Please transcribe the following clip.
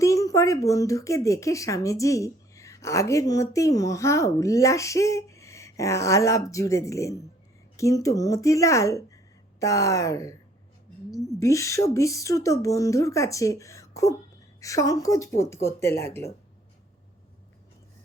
দিন পরে বন্ধুকে দেখে স্বামীজি আগের মতোই মহা উল্লাসে আলাপ জুড়ে দিলেন। কিন্তু মতিলাল তার বিশ্ববিশ্রুত বন্ধুর কাছে খুব সংকোচ বোধ করতে লাগলো।